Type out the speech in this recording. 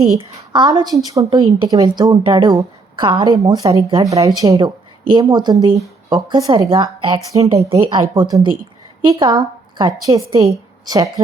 ఆలోచించుకుంటూ ఇంటికి వెళ్తూ ఉంటాడు. కారేమో సరిగ్గా డ్రైవ్ చేయడు. ఏమవుతుంది? ఒక్కసారిగా యాక్సిడెంట్ అయితే అయిపోతుంది. ఇక కట్ చేస్తే చక్ర.